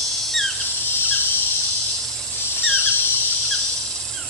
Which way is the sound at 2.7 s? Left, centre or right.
Left.